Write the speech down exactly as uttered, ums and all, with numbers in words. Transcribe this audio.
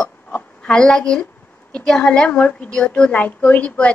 ভাল লাগিল, তেতিয়াহ'লে মোৰ ভিডিঅ'টো লাইক কৰি দিব।